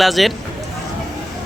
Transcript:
গ্লাসের।